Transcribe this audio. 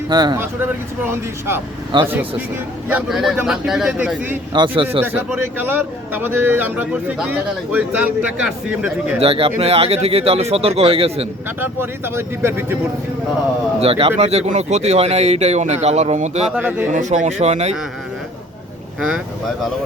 হ্যাঁ। মাছ উঠাবার কিছু পর হন সাপ। আচ্ছা। আমরা টিভিতে দেখছি। আচ্ছা। দেখার পরে কালার, তারপরে আমরা করছি কি, ওই জালটা কাটছি এমনি থেকে। যাক, আপনি আগে থেকেই তাহলে সতর্ক হয়ে গেছেন। কাটার পরেই তারপরে ডিব্বার ভিতরে পড়ছি। যাক, আপনার যে কোনো ক্ষতি হয় নাই এইটাই অনেক, আল্লাহর রহমতে কোনো সমস্যা হয় নাই। হ্যাঁ। ভাই ভালো।